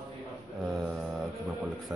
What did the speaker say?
كما نقول لك.